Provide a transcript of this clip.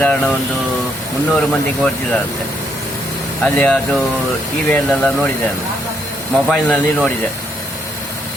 ಸಾಧಾರಣ ಒಂದು 300 ಮಂದಿಗೆ ಹೊಡೆದಿದ್ದಾರಂತೆ ಅಲ್ಲಿ. ಅದು ಟಿವಿಯಲ್ಲೆಲ್ಲ ನೋಡಿದೆ ನಾನು, ಮೊಬೈಲ್ನಲ್ಲಿ ನೋಡಿದೆ.